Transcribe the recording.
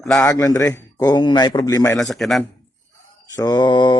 Laag lang dire kung naay problema ilang sakyanan. So,